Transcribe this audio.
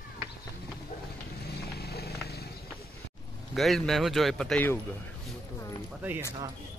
Guys मैं हूँ Joy, पता ही होगा। वो तो है ही। पता ही है, हाँ।